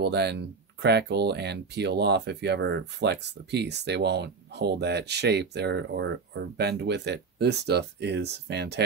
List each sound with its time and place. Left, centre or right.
0.0 s speech: right